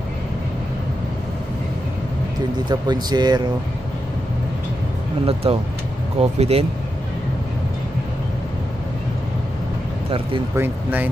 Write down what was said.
22.0. Ano to? Coffee din? 13.9.